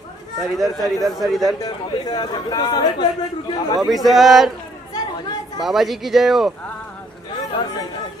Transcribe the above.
Sir इधर, sir इधर, sir इधर। बॉबी सर, बाबा जी की जय हो।